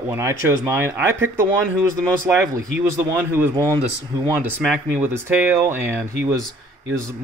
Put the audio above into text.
When I chose mine, I picked the one who was the most lively. He was the one who was willing to, who wanted to smack me with his tail, and he was